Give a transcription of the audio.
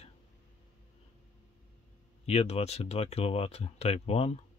Є 22 кВт Type 1.